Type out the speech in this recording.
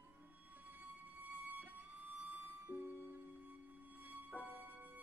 (no speech)